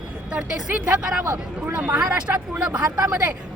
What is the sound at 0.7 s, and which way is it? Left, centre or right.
Speech, centre.